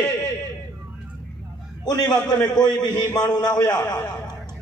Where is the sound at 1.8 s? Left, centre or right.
Left.